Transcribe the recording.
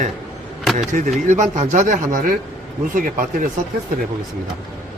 네, 저희들이 일반 단자대 하나를 물속에 빠뜨려서 테스트를 해보겠습니다.